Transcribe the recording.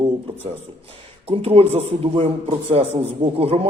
Процесу. Контроль за судовим процесом з боку громадян.